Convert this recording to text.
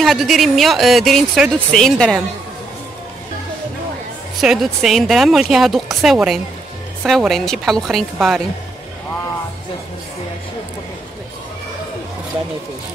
هادو دايرين 100، دايرين 99 درهم، 99 درهم، ولكن هادو قصيورين صغيورين ماشي بحال الآخرين كبارين.